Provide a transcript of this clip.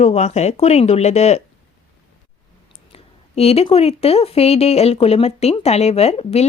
யூரோவாக குறைந்துள்ளது. இது குறித்து ஃபேடேஎல் குழுமத்தின் தலைவர் வில்.